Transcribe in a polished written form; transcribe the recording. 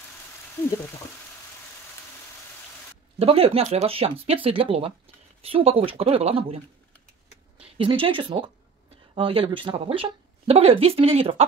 Где-то вот так. Добавляю к мясу и овощам специи для плова. Всю упаковочку, которая была в наборе. Измельчаю чеснок. Я люблю чеснока побольше. Добавляю 200 мл.